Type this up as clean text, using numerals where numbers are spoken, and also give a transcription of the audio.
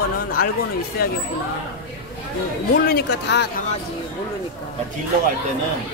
거는 알고는 있어야겠구나. 모르니까 다 당하지. 모르니까. 그러니까 딜러 갈 때는.